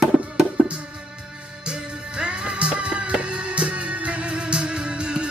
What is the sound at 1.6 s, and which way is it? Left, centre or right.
Music, right.